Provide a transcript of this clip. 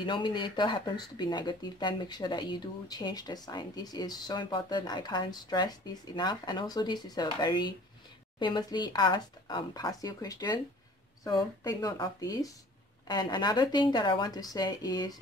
Denominator happens to be negative, then make sure that you do change the sign. This is so important, I can't stress this enough. And also this is a very famously asked past year question, so take note of this. And another thing that I want to say is,